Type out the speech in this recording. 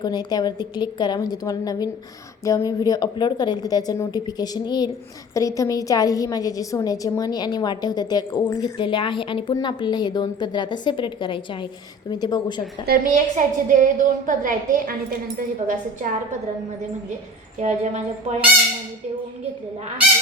आहे त्यावरती क्लिक करा, म्हणजे तुम्हाला नवीन जेव्हा मी व्हिडिओ अपलोड करेल तर त्याचं नोटिफिकेशन येईल. तर इथं मी चारही माझे जे सोन्याचे मणी आणि वाटे होते ते ओवून घेतलेले आहे आणि पुन्हा आपल्याला हे दोन पदर आता सेपरेट करायचे आहे. तुम्ही ते बघू शकता. तर मी एक साईडचे ते दोन पदर आहे ते आणि त्यानंतर हे बघा असं चार पदरांमध्ये म्हणजे या ज्या माझ्या पळ्या आणि मणी ते ओवून घेतलेला आहे.